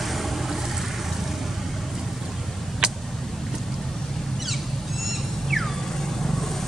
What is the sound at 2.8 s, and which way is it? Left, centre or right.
Vehicle, centre.